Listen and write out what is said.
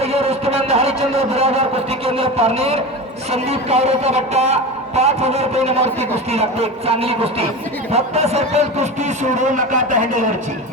रुस्तमंद हरिश्चंद्र बिराजदार कुस्ती केंद्र पारनेर, संदीप कावरेचा बट्टा, 5000 रुपये इनामावरती कुस्ती लागते. एक चांगली कुस्ती. फक्त सरपंच कुस्ती सोडू नका आता हँडलवरची.